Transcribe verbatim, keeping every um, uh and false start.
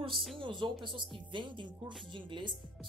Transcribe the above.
Cursinhos ou pessoas que vendem cursos de inglês.